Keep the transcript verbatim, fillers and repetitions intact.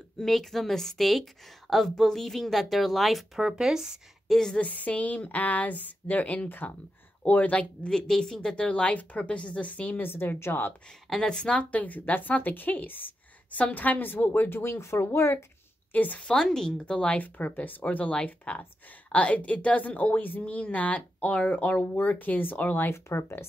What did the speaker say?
Make the mistake of believing that their life purpose is the same as their income, or like they, they think that their life purpose is the same as their job. And that's not the that's not the case. Sometimes what we're doing for work is funding the life purpose or the life path. Uh, it, it doesn't always mean that our, our work is our life purpose.